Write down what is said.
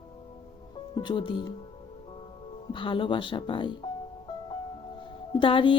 যদি ভালোবাসা পাই। দাঁড়িয়ে।